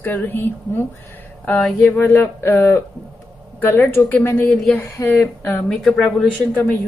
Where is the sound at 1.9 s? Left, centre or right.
Left.